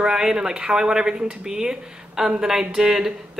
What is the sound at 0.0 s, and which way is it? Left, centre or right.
A woman's voice, centre.